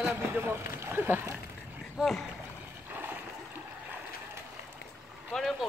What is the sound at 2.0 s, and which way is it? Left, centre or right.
Speech, centre.